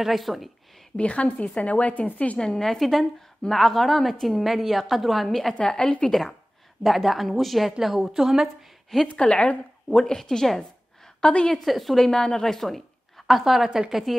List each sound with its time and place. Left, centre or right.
0.0 s a woman's voice: centre
0.9 s speech: left
2.3 s a woman's voice: centre
5.7 s a woman's voice: left
6.0 s a woman's voice: centre
9.1 s a woman's voice: left
9.8 s speech: centre
11.1 s a woman's voice: left
11.5 s a woman's voice: centre
12.1 s a woman's voice: centre
13.7 s a woman's voice: centre